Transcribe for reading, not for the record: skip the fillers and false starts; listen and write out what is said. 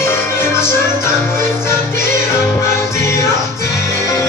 لمشورتك وفي تدبيرك بهدي راحتي.